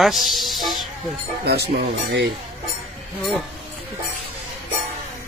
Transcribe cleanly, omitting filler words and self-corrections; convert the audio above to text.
Last. Last mo, hey. Oh.